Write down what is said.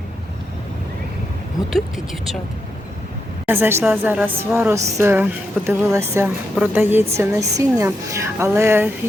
Готуйте, дівчата. Я зайшла зараз в Варус, подивилася, продається насіння, але